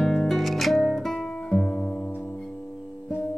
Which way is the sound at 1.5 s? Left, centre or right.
Centre.